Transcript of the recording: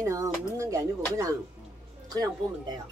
묻는 게 아니고 그냥 보면 돼요.